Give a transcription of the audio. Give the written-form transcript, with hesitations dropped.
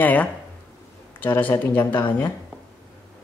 Ya, cara setting jam tangannya.